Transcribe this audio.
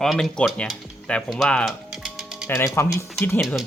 ราะมันเป็นกฎไงแต่ผมว่า แต่ในความคิดเห็นส่วน